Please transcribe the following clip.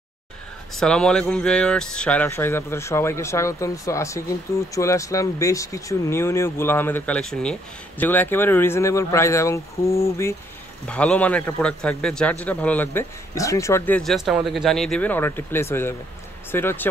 সালামু আলাইকুম viewers, Shayara size আপনাদের সবাইকে স্বাগতম। সো আজকে কিন্তু চলে আসলাম বেশ কিছু নিউ নিউ গুল আহমেদের কালেকশন নিয়ে, যেগুলো একেবারে রিজনেবল প্রাইস এবং খুবই ভালো মানের একটা প্রোডাক্ট থাকবে। যার যেটা ভালো লাগবে স্ক্রিনশট দিয়ে জাস্ট আমাদেরকে জানিয়ে দেবেন, অর্ডারটি প্লেস হয়ে যাবে। সো এটা হচ্ছে